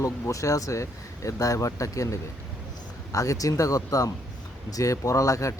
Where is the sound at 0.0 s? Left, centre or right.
Left.